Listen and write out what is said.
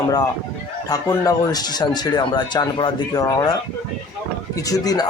আমরা ঠাকুরনগর স্টেশন ছেড়ে আমরা চানপাড়ার দিকে রওনা। কিছুদিন।